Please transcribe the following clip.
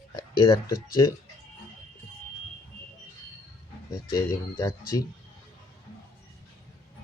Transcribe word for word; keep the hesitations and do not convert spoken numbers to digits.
এর একটা হচ্ছে হচ্ছে দেখুন যাচ্ছি।